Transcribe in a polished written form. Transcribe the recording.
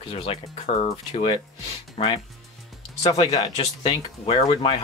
Because there's like a curve to it, right? Stuff like that. Just think, where would my